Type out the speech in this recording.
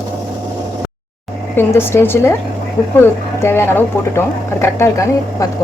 இப்போ இந்த ஸ்டேஜில் உப்பு தேவையான அளவு போட்டுட்டோம். அது கரெக்டாக இருக்கான்னு பார்த்துக்கோங்க.